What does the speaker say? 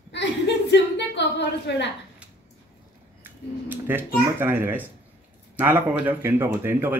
ಸುಮ್ಮನೆ ಕೋಪ ಹೊರಸ್ಬೇಡ. ಟೇಸ್ಟ್ ತುಂಬ ಚೆನ್ನಾಗಿದೆ ಗೈಸ್. 4 ಹೋಗೋ ಜಾಗಕ್ಕೆ 8 ಹೋಗುತ್ತೆ, 8 ಹೋಗೋ.